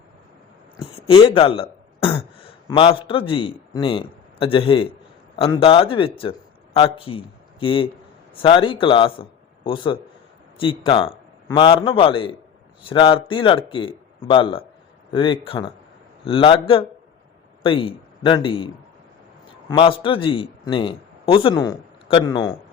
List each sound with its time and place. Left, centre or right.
0.9 s throat clearing: left
2.6 s a man's voice: left
19.7 s a man's voice: left